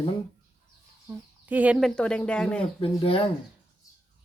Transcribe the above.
มัน ที่เห็นเป็นตัวแดงๆเนี่ย เป็นแดง